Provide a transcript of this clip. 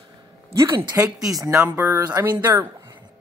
You can take these numbers. I mean, they're...